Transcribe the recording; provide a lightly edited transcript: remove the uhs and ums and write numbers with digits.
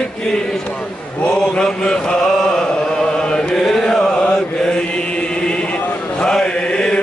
की वो गमखार आ गई। हाय।